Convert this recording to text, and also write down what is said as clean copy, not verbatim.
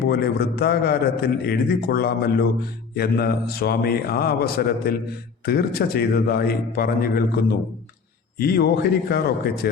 പോലെ വൃത്താകാരത്തിൽ എഴുതിക്കൊള്ളാമല്ലോ എന്ന് സ്വാമി ആ അവസരത്തിൽ തീർച്ച ചെയ്തതായി പറഞ്ഞു കേൾക്കുന്നു. ഈ ഓഹരിക്കാരൊക്കെ.